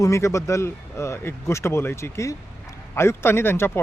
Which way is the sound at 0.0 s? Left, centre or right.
Left.